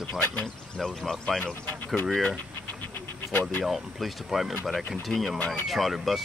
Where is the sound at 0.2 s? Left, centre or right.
Left.